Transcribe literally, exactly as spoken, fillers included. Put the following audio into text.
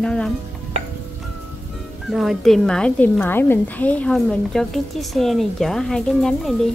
Nó lắm. Rồi tìm mãi tìm mãi mình thấy thôi mình cho cái chiếc xe này chở hai cái nhánh này đi.